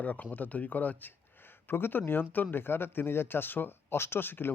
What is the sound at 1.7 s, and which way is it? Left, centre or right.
Speech, left.